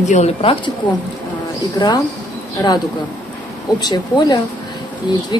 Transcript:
Делали практику, игра «Радуга». Общее поле и.